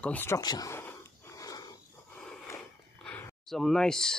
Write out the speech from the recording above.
Construction. Some nice.